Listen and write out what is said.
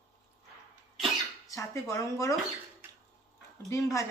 সাথে গরম গরম ডিম ভাজা।